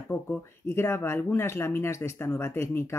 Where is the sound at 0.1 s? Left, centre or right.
Left.